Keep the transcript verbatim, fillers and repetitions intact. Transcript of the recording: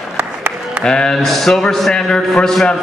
And silver standard first round.